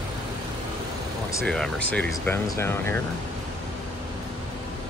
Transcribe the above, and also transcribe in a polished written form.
Oh, I see a Mercedes-Benz down here.